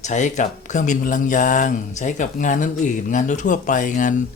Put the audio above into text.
ใช้กับเครื่องบินพลังยาง ใช้กับงานอื่นๆ งานทั่วๆไปงาน